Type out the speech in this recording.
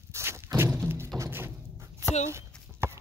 2.